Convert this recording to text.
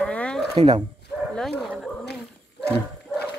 Tiếng đồng. Lớn nhà bạn này. Ừ.